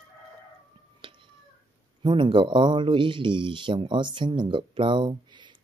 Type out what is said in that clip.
Hnub 22 lub 1 hlis xyoo 2024.